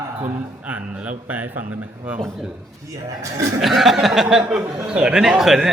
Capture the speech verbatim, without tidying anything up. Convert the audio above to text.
คุณอ่านแล้วแปลให้ฟังได้ไหมว่ามันคือ เขินนะเนี่ยเขินนะเนี่ย